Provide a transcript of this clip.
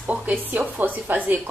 Porque se eu fosse fazer